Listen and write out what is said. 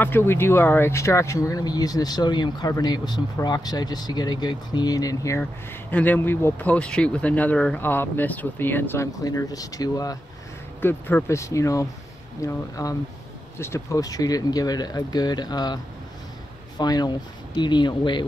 After we do our extraction, we're going to be using the sodium carbonate with some peroxide just to get a good clean in here. And then we will post-treat with another mist with the enzyme cleaner just to good purpose, just to post-treat it and give it a good final eating away.